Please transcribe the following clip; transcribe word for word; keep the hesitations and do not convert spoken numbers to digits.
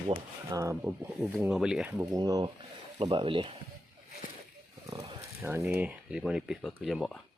Buah uh, berbunga balik eh, berbunga lebat balik. Uh, ni limau nipis baka jambak.